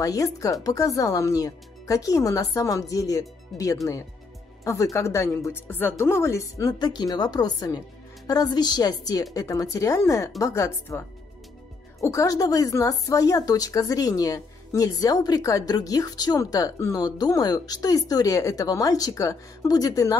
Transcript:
Поездка показала мне, какие мы на самом деле бедные. Вы когда-нибудь задумывались над такими вопросами? Разве счастье – это материальное богатство? У каждого из нас своя точка зрения. Нельзя упрекать других в чем-то, но думаю, что история этого мальчика будет и нам.